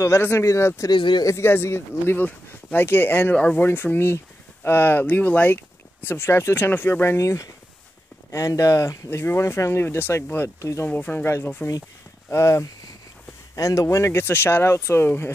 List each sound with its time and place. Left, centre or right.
0.0 s speech: left
0.9 s speech: left
1.2 s speech: left
7.2 s speech: left
10.6 s speech: left
10.9 s speech: left